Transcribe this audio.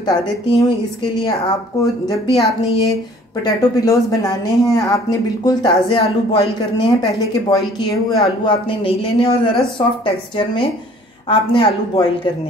बता देती हूँ। इसके लिए आपको जब भी आपने ये पोटैटो पिलोज़ बनाने हैं, आपने बिल्कुल ताज़े आलू बॉईल करने हैं, पहले के बॉईल किए हुए आलू आपने नहीं लेने और ज़रा सॉफ्ट टेक्सचर में आपने आलू बॉईल करने।